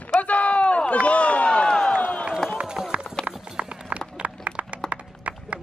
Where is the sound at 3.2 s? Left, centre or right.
Left.